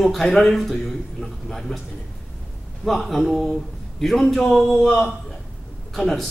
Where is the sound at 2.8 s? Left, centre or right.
Centre.